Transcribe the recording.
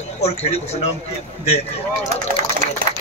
और खेड़ी खुशनाम की देन है।